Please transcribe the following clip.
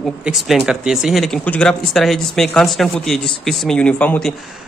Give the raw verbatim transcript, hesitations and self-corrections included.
Explain करती है, सही है। लेकिन कुछ ग्राफ इस तरह है जिसमें कांस्टेंट होती है, जिस किसमें यूनिफॉर्म होती है।